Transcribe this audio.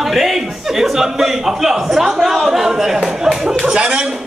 Drinks. It's on me. Applause. Shannon.